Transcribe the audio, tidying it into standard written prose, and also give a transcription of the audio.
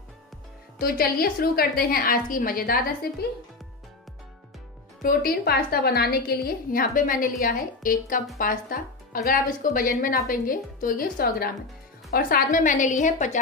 तो चलिए शुरू करते हैं आज की मज़ेदार recipe. Protein pasta बनाने के लिए यहाँ पे मैंने लिया है 1 कप पास्ता। अगर आप इसको वजन में नापेंगे तो ये 100 ग्राम है। और साथ में मैंने ली है 50